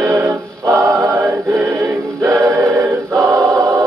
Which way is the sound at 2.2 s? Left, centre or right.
Right.